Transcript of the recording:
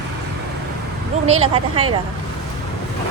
ลูกนี้เหรอคะจะให้เหรอคะ?